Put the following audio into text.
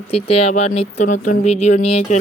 আবার নিত্য নতুন ভিডিও নিয়ে চলে।